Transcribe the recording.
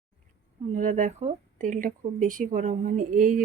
বন্ধুরা দেখো, তেলটা খুব বেশি গরম হয়নি। এই।